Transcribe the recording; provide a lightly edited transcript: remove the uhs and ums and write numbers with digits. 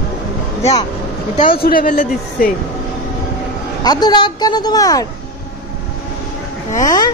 যা, এটাও ছুঁড়ে ফেলে দিচ্ছে। এত রাগ কেন তোমার? হ্যাঁ।